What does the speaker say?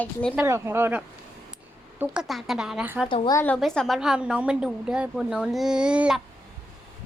เล่นตลกของเราเนาะ ตุ๊กตากระดาษนะคะ แต่ว่าเราไม่สามารถพาน้องมันดูได้เพราะน้องหลับ